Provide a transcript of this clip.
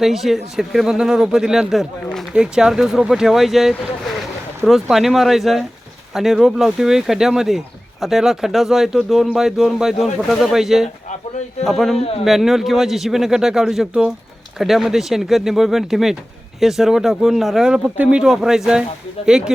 ही शेतकरी बंधूंना रोपं दिल्यानंतर एक 4 दिवस रोपं ठेवायची आहेत, रोज पाणी मारायचं आहे आणि रोप लावते वेळी खड्ड्यामध्ये, आता याला खड्डा जो आहे तो 2 बाय 2 बाय 2 फुटाचा पाहिजे. आपण मॅन्युअल किंवा JCBने खड्डा काढू शकतो. खड्ड्यामध्ये शेणखत, निंबळपेंट, थिमेट हे सर्व टाकून नारळाला फक्त मीठ वापरायचं आहे. 1 किलो.